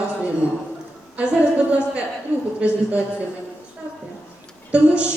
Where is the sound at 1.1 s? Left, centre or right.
Right.